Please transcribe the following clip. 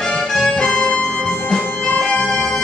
(no speech)